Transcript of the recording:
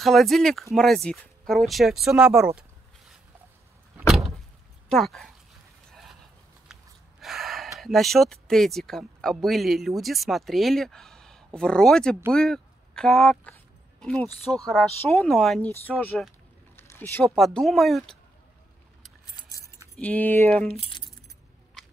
Холодильник морозит. Короче, все наоборот. Так. Насчет Тедика. Были люди, смотрели. Вроде бы как, ну, все хорошо, но они все же еще подумают. И